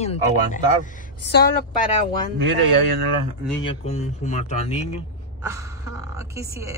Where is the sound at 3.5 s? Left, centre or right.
Centre.